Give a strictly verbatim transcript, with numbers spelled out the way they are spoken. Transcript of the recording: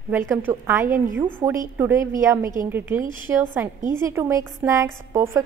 Welcome to I and You Foodie. Today we are making delicious and easy to make snacks, perfect.